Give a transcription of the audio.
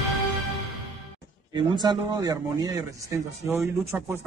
Un saludo de armonía y resistencia. Soy Lucho Acosta.